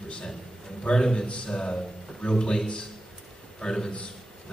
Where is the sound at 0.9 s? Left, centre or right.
Left.